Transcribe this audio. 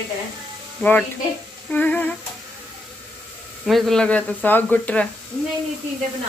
What? मुझे तो लग रहा था साग घुट रहा है। नहीं, टिंडे बना।